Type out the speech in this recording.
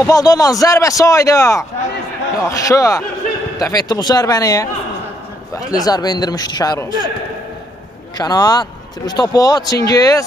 Aldı ondan zərbəsi aydı. Yaxşı. Dəf etdi bu zərbəni. Qüvvətli zərbə endirmişdi Şəhruz. Kənan itirir topu. Çingiz.